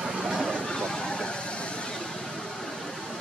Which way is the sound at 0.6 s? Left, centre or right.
Left.